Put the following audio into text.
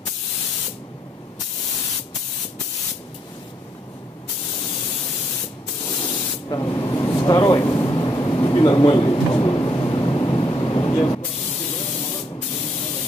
Там второй. Купи нормальный.